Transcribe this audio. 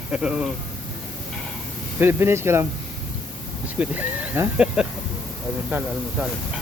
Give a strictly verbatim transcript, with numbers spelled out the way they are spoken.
Finish kalam. Biskuit. Ha? Almusal, almusal.